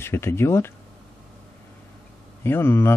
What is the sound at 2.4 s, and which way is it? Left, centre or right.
Speech, left.